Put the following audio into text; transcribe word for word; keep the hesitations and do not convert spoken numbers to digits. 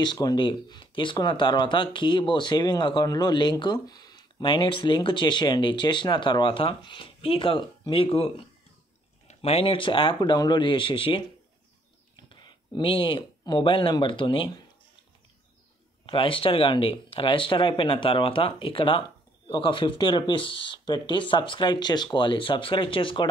తీసుకోండి. తీసుకున్న తర్వాత కీబో సేవింగ్ అకౌంట్లో link మైనిట్స్ లింక్ చేసేయండి. చేసిన తర్వాత మీకు మీకు మైనిట్స్ యాప్ డౌన్లోడ్ చేసేసి మీ మొబైల్ నెంబర్తోని రిజిస్టర్ కాండి. రిజిస్టర్ అయిపోయిన తర్వాత ఇక్కడ ఒక ఫిఫ్టీ రూపీస్ పెట్టి సబ్స్క్రైబ్ చేసుకోవాలి. సబ్స్క్రైబ్ చేసుకోవడం.